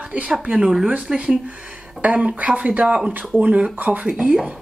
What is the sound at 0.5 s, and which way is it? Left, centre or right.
Speech, right.